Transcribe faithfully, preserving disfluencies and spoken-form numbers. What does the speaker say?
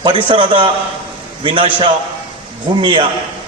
ಪರಿಸರದ ವಿನಾಶ, ಭೂಮಿಯ.